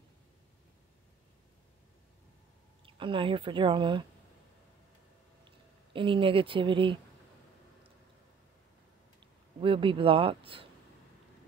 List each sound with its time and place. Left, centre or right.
2.8 s speech: right
5.9 s speech: right
9.2 s speech: right